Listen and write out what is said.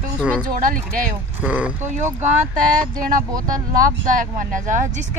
उसमें जोड़ा लिख रहा है। तो यो गां तै देना बहुत लाभदायक मान्या जा, जिसके।